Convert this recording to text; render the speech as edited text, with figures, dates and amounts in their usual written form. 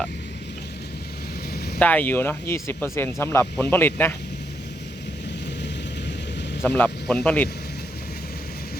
ได้อยู่เนาะ20%สำหรับผลผลิตนะ สำหรับผลผลิต